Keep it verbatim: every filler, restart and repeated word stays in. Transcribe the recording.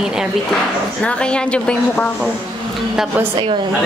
And everything. Nakakahiya, andyan pa yung mukha ko. Tapos, ayun.